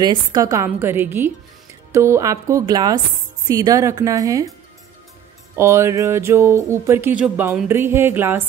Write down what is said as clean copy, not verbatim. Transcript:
Dress का काम करेगी। तो आपको ग्लास सीधा रखना है और जो ऊपर की जो बाउंड्री है ग्लास।